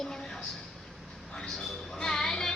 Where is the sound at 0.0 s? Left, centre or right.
Centre.